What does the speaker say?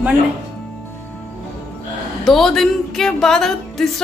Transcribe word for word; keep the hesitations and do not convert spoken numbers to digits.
Monday दो दिन के बाद अगर तीसरा।